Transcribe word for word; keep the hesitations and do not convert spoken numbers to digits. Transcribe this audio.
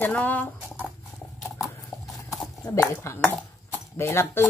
Cho nó nó bể khoảng bể làm tư.